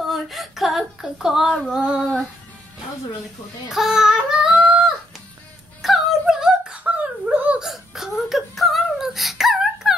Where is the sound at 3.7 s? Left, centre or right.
Centre.